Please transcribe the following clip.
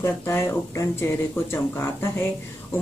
करता है, उपटन चेहरे को चमकाता है।